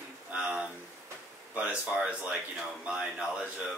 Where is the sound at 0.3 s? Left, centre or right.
Centre.